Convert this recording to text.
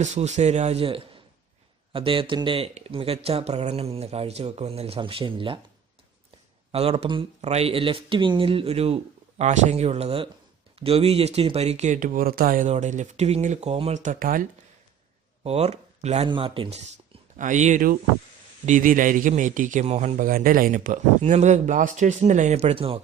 സൂസേരാജ് അദ്ദേഹത്തിന്റെ മികച്ച പ്രകടനം ഇന്ന് കാഴ്ചവെക്കുമെന്നതിൽ സംശയമില്ല. അതോടൊപ്പം ലെഫ്റ്റ് വിങ്ങിൽ ഒരു ആശങ്കയുള്ളത് ജോബി ജസ്റ്റിന് പരിക്കേറ്റ് പുറത്തായതോടെ left വിങ്ങിൽ Komal Thatal or Glan Martin's, ഈ ഒരു രീതിയിലായിരിക്കും ATK Mohan ബഗാന്റെ lineup. ഇനി നമുക്ക് ബ്ലാസ്റ്റേഴ്സിന്റെ ലൈനപ്പ് എടുത്ത് നോക്കാം.